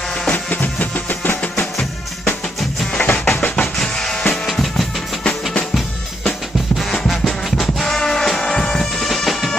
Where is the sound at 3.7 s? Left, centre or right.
Centre.